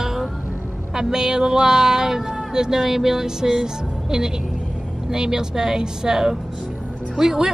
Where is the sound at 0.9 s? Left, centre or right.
Right.